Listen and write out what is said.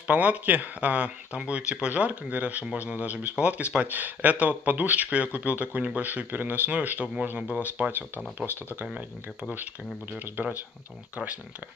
В палатке, там будет типа жарко, говорят, что можно даже без палатки спать. Это вот подушечку я купил такую небольшую переносную, чтобы можно было спать. Вот она просто такая мягенькая подушечка, не буду ее разбирать, она там красненькая.